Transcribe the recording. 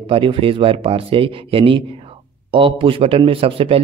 पा रही हो फेज वायर पार से आई, यानी of push button में सबसे पहले।